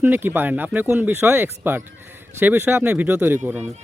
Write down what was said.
আপনি কি পারেন, আপনি কোন বিষয়ে এক্সপার্ট, সে বিষয়ে আপনি ভিডিও তৈরি করুন।